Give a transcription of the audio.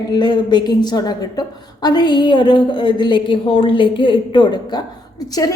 Baking soda കിട്ടും. അത് ഈ ഒരു ഇതിലേക്ക് ഹോളിലേക്ക് ഇട്ട് കൊടുക്കുക. ചെറിയ.